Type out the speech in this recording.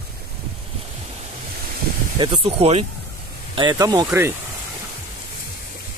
Это сухой, а это мокрый.